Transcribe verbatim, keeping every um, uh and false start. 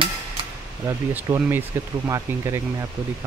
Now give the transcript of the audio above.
और अभी स्टोन में इसके थ्रू मार्किंग करेंगे, मैं आपको दिखा।